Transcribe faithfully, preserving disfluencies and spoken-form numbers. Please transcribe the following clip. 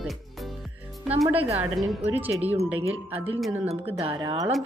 നമ്മുടെ ഗാർഡനിൽ ഒരു ചെടിയുണ്ടെങ്കിൽ അതിൽ നിന്ന് നമുക്ക് ധാരാളം.